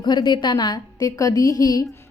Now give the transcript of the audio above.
देताना ते कधीही.